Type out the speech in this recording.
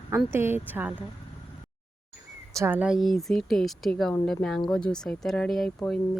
అంతే, చాలా చాలా ఈజీ టేస్టీగా ఉండే మ్యాంగో జ్యూస్ అయితే రెడీ అయిపోయింది.